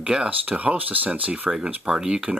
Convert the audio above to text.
Guest to host a Scentsy fragrance party, you can